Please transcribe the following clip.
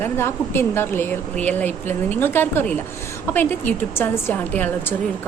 കാരണം ആ കുട്ടി എന്താ റിയൽ ലൈഫിലെന്ന് നിങ്ങൾക്കാർക്കും അറിയില്ല. അപ്പോൾ എന്റെ YouTube channel start ചെയ്യാനുള്ള ചെറിയൊരു